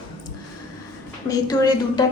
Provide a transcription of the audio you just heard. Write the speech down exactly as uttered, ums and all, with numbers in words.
ভেতরে দুটা।